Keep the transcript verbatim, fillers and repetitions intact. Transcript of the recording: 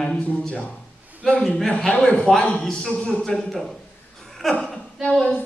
男主角，让你们还会怀疑是不是真的。 That was.